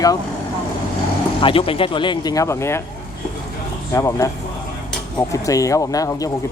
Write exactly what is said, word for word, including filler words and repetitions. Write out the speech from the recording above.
เขา อายุเป็นแค่ตัวเลขจริงครับแบบนี้ นะครับผมนะ หกสิบสี่ ครับผมนะหกหกสิบ